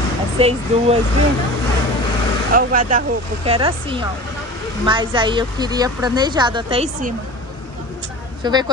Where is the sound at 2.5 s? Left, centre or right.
Right.